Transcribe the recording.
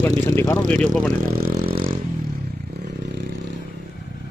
Condition दिखा रहा हूँ, वीडियो पर बने रहना।